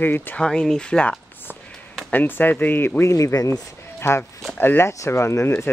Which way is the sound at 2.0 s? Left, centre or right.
Left.